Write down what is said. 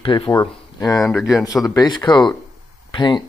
Pay for. And again, so the base coat paint.